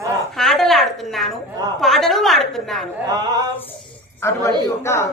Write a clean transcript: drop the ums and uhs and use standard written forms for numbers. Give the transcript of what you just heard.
ఆటలు ఆడుతున్నాను, పాటలు పాడుతున్నాను. అటువంటి ఒక.